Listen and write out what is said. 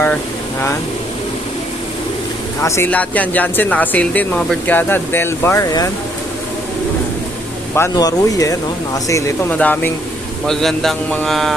Ayan. Nakasale lahat yan. Janssen, nakasale din mga birdkada. Delbar, ayan. Banwaruy, ayan, oh. Nakasale. Ito, madaming magandang mga